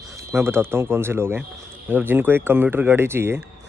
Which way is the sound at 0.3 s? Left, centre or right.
Centre.